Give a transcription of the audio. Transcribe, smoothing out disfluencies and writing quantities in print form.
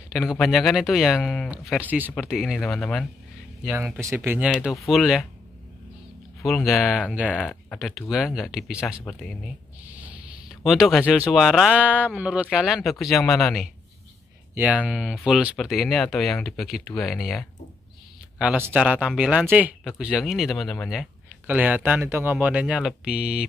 Dan kebanyakan itu yang versi seperti ini teman-teman, yang PCB-nya itu full ya, full, nggak ada dua, nggak dipisah seperti ini. Untuk hasil suara menurut kalian bagus yang mana nih? Yang full seperti ini atau yang dibagi dua ini ya? Kalau secara tampilan sih bagus yang ini teman-teman ya. Kelihatan itu komponennya lebih